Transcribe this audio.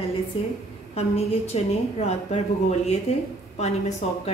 पहले से हमने ये चने रात भर भिगो लिए थे, पानी में सोक कर।